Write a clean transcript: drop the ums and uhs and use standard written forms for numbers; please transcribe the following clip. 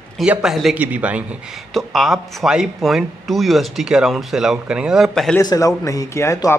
या पहले की भी बाइंग है, तो आप 5.2 USD के around sell out करेंगे। अगर पहले सेल आउट नहीं किया है तो आप।